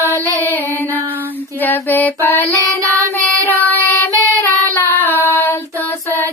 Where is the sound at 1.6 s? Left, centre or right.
Left.